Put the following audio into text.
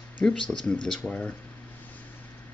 Oops, let's move this wire.